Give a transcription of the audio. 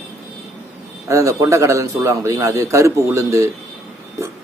அது அந்த கொண்டக்கடலைன்னு சொல்லுவாங்க பார்த்தீங்களா, அது கருப்பு உளுந்து.